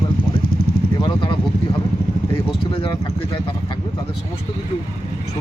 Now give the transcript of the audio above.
পরে এবারও তারা ভর্তি হবে। এই হোস্টেলে যারা থাকতে চায় তারা থাকবে, তাদের সমস্ত কিছু।